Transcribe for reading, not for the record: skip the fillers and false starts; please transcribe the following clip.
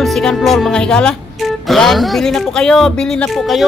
Second floor mga higala. Ayan, bili na po kayo, bili na po kayo.